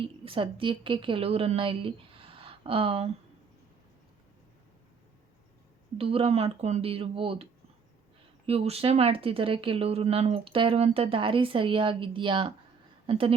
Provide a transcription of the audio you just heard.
ಸದ್ಯಕ್ಕೆ ಕೆಲವರನ್ನು ಇಲ್ಲಿ ದೂರ ಮಾಡ್ಕೊಂಡಿರ್ಬೋದು. ಯೋಚನೆ ಮಾಡ್ತಿದ್ದಾರೆ ಕೆಲವರು, ನಾನು ಹೋಗ್ತಾ ಇರುವಂಥ ದಾರಿ ಸರಿಯಾಗಿದೆಯಾ ಅಂತ.